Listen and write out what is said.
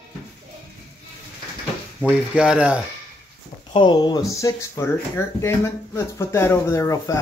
We've got a pole, a 6-footer. Here, Damon, let's put that over there real fast.